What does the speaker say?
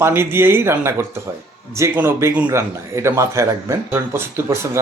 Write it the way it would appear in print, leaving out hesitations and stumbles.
পানি দিয়েই রান্না করতে হয় যে কোনো বেগুন রান্না, এটা মাথায় রাখবেন। ধরেন 75%